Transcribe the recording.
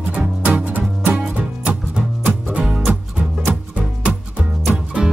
(no speech)